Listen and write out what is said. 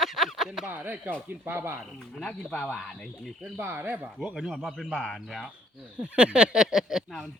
เป็นบ้าได้เจ้ากินปลาบ้านี่ มันน่ากินปลาหวานเลยนี่ เป็นบ้าได้บ่า หัวก็ย้อนว่าเป็นบ้าอันแล้ว น่ามัน